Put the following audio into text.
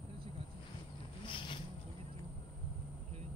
셋이 같이 찍을게. 그만, 그만, 거기 좀. 오케이.